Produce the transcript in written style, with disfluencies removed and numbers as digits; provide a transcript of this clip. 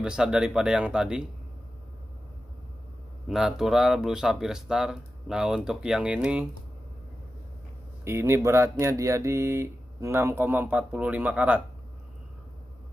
Besar daripada yang tadi. Natural Blue Sapphire Star. Nah, untuk yang ini beratnya dia di 6,45 karat.